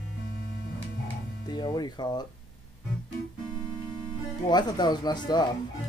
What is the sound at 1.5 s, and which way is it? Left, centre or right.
Speech, centre.